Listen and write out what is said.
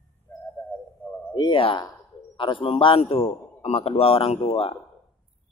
Iya, harus membantu sama kedua orang tua.